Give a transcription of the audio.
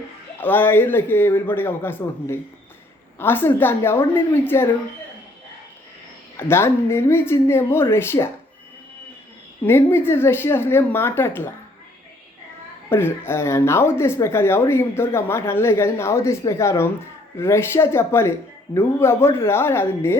ఎయిర్లోకి వెళ్ళిపోవడానికి అవకాశం ఉంటుంది. అసలు దాన్ని ఎవరు నిర్మించారు? దాన్ని నిర్మించిందేమో రష్యా. నిర్మించిన రష్యా అసలు ఏం మాట్లాడట్లా. మరి నా ఉద్దేశ ప్రకారం ఎవరు ఇంతవరకు ఆ మాట అనలేదు, కానీ నా ఉద్దేశ ప్రకారం రష్యా చెప్పాలి, నువ్వు ఎవడురా, అది నేను.